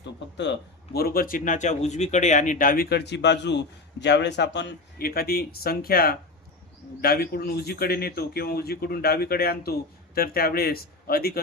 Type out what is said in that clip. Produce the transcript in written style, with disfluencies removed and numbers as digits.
फक्त बरोबर चिन्हाच्या उजवीकडे आणि डावीकडची बाजू, ज्यावेळेस आपण एखादी संख्या डावीकडून उजवीकडे नेतो किंवा उजवीकडून डावीकडे आणतो, तर त्यावेळेस अधिक.